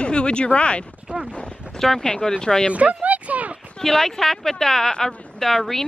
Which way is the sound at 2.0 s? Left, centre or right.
Left.